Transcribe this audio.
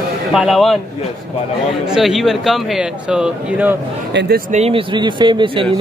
Palawan. Yes, Palawan. So he will come here. So, you know, and this name is really famous, and you